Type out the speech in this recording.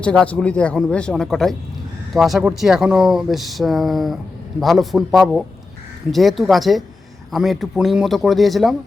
গাছগুলিতে এখন বেশ অনেক কটাই। তো আশা করছি এখনও বেশ ভালো ফুল পাবো। যেহেতু গাছে আমি একটু প্রুনিং মতো করে দিয়েছিলাম।